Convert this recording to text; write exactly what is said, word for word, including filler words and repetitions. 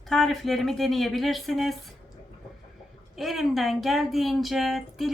Tariflerimi deneyebilirsiniz. Elimden geldiğince.